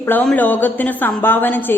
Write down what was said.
വിപ്ലവം ലോകത്തിനു സംഭാവന.